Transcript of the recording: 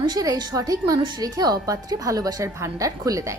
মানুষেরাই সঠিক মানুষ রেখে অপাত্রে ভালোবাসার ভান্ডার খুলে দেয়।